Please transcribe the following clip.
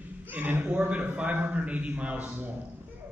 in an orbit of 580 miles long.